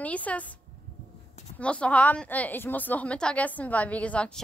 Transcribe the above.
Genieße es. Ich muss noch Mittagessen, weil, wie gesagt, ich